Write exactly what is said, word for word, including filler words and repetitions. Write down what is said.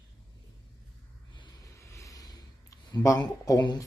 บางองค์